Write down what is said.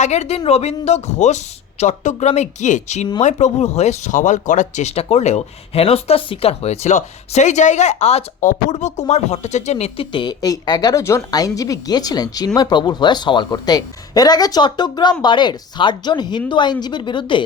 আগের দিন রবীন্দ্র ঘোষ চট্টগ্রামে গিয়ে চিন্ময় প্রভুর হয়ে সওয়াল করার চেষ্টা করলেও হেনস্থার শিকার হয়েছিল। সেই জায়গায় আজ অপূর্ব কুমার ভট্টাচার্যের নেতৃত্বে এই 11 জন আইনজীবী গিয়েছিলেন চিন্ময় প্রভুর হয়ে সওয়াল করতে। এর আগে চট্টগ্রাম বারের 60 জন হিন্দু আইনজীবীর বিরুদ্ধে